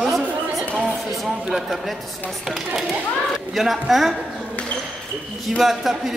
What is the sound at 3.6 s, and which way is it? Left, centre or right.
Speech, centre.